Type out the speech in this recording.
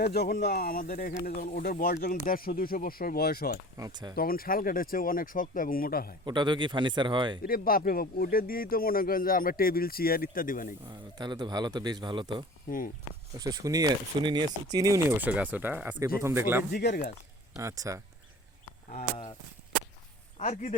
যখন আমাদের এখানে যখন ওটার বয়স যখন 150-200 বছর বয়স হয়, আচ্ছা, তখন শাল কাঠের চেয়ে অনেক শক্ত এবং মোটা হয়। ওটা তো কি ফার্নিচার হয়? রে বাপরে বাপ, ওটা দিয়েই তো মনে করেন যে আমরা টেবিল চেয়ার ইত্যাদি বানাই। তাহলে তো ভালো, তো বেশ ভালো তো। হুম। অবশ্য শুনি নিয়ে চিনিও নি অবশ্য গাছ ওটা, আজকে প্রথম দেখলাম। জিগের গাছ। আচ্ছা। আর আর কি?